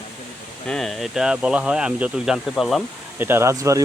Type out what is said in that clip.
হ্যাঁ, এটা বলা হয়, আমি যতটুকু জানতে পারলাম, এটা রাজবাড়ি।